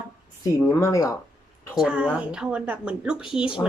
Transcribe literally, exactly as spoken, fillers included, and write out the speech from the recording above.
สีนี้มากเลยอ่ะ โทน ใช่ เนี้ย โทนแบบเหมือนลูกพีช